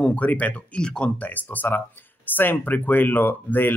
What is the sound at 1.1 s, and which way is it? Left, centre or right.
Speech, left.